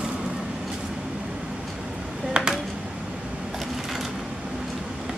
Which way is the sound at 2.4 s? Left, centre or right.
Centre.